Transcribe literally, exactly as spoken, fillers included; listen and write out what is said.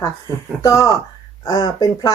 ค่ะ ก็เอ่อเป็นพระ